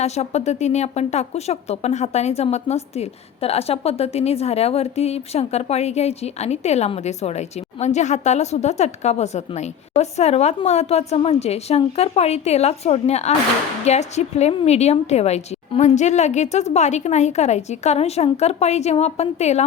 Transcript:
अशा पद्धतीने आपण टाकू शकतो, पण हाताने जमत नसतील तर अशा पद्धतीने झाऱ्यावरती शंकरपाळी घ्यायची आणि तेलामध्ये सोडायची, म्हणजे हाताला सुद्धा चटका बसत नाही. व सर्वात महत्त्वाचं म्हणजे शंकरपाळी तेलात सोडण्याआधी गॅसची फ्लेम मीडियम ठेवायची, म्हणजे लगेचच बारीक नाही करायची, कारण शंकरपाळी जेव्हा आपण तेला